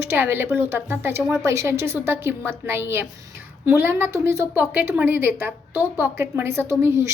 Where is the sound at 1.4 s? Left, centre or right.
Right.